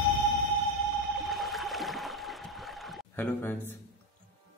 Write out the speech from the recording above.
Hello friends.